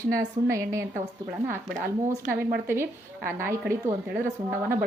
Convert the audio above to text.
ಸುಣ್ಣ, ಎಣ್ಣೆ ಅಂತ ವಸ್ತುಗಳನ್ನು ಹಾಕ್ಬೇಡ. ಆಲ್ಮೋಸ್ಟ್ ನಾವೇನು ಮಾಡ್ತೇವೆ, ಆ ನಾಯಿ ಕಡಿತು ಅಂತ ಹೇಳಿದ್ರೆ ಸುಣ್ಣವನ್ನು.